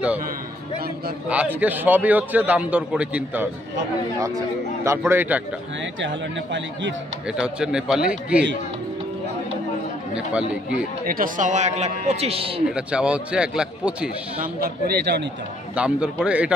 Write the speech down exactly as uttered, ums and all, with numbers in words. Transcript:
হবে। আজকে সবই হচ্ছে দাম দর করে কিনতে হবে। আচ্ছা, তারপরে এটা একটা। হ্যাঁ, এটা হলো নেপালি গির। এটা হচ্ছে নেপালি গির। নেপালি গির। এটা চাওয়া এক লাখ পঁচিশ। এটা চাওয়া হচ্ছে এক লাখ পঁচিশ। দাম দর করে এটাও নিতে হবে। দাম দর করে এটা।